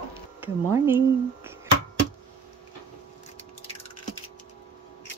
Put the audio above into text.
Good morning.